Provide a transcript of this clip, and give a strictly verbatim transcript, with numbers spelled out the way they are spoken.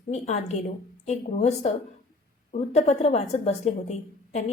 मी आत गेलो. एक गृहस्थ वृत्तपत्र वाचत बसले होते. त्यांनी.